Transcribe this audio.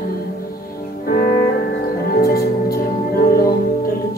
ขอเราจะสงบใจของเราลงระลึก